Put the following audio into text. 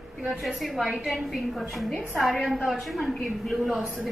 ఇది వచ్చేసి white and pink వచ్చింది. శారీ అంతా వచ్చి మనకి బ్లూలో వస్తుంది.